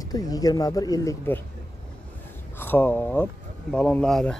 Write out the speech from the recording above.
21 51. Xo'p, balonlari.